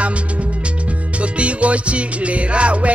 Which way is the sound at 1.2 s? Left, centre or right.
Right.